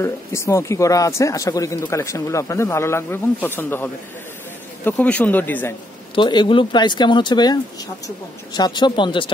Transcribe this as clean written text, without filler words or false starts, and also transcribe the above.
Smoky করা আছে। আশা করি কিন্তু কালেকশনগুলো আপনাদের ভালো লাগবে এবং পছন্দ হবে। তো খুবই সুন্দর ডিজাইন। তো এগুলো প্রাইস কেমন হচ্ছে ভাইয়া? 750। 750।